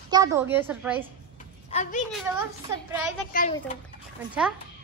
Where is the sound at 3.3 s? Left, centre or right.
Centre.